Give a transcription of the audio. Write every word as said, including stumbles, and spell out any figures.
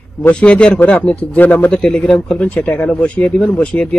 বসিয়ে দেওয়ার পরে আপনি যে নাম্বারে টেলিগ্রাম খুলবেন সেটা এখানে বসিয়ে দিবেন। বসিয়ে দিয়ে।